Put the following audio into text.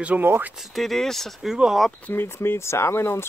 Wieso macht die das überhaupt mit Samen und